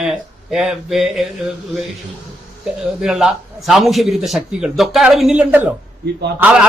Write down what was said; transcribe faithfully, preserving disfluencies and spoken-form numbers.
ഏ, ഏ, ഏ, ഇതിലുള്ള സാമൂഹ്യ വിരുദ്ധ ശക്തികൾ, ഇതൊക്കെ അയാളെ പിന്നിലുണ്ടല്ലോ. ഈ ആ-